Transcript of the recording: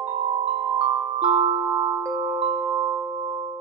(no speech)